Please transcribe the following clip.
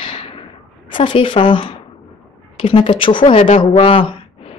صافي، كيف ما كتشوفوا هذا هو.